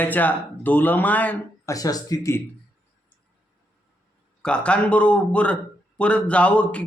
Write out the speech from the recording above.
त्याच्या दोलमान अशा स्थितीत काकांबरोबर परत जावं की.